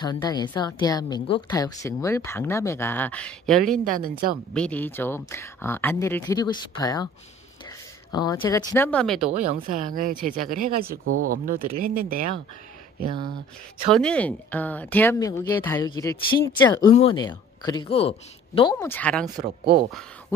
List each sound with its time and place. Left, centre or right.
0.0 s a woman's voice: centre
3.8 s speech: right
4.6 s a woman's voice: centre
8.1 s a woman's voice: centre
9.3 s speech: right
13.8 s a woman's voice: centre
19.4 s speech: right
19.9 s speech: centre